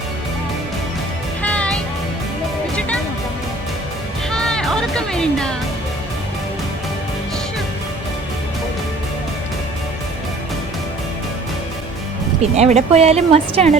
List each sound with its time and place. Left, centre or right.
1.4 s music: centre
4.3 s music: centre
12.4 s speech: right